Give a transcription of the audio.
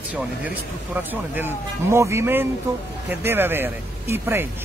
Di ristrutturazione del movimento che deve avere i pregi.